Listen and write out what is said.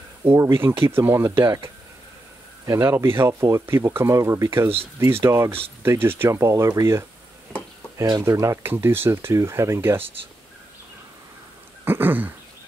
Or we can keep them on the deck. And that'll be helpful if people come over, because these dogs, they just jump all over you, and they're not conducive to having guests.